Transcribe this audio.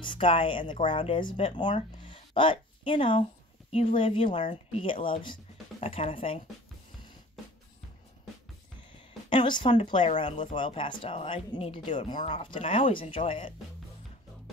sky and the ground is a bit more. But, you know, you live, you learn, you get loves, that kind of thing. And it was fun to play around with oil pastel. I need to do it more often. I always enjoy it.